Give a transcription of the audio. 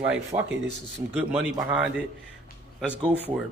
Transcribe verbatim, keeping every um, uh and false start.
Like, fuck it, this is some good money behind it. Let's go for it.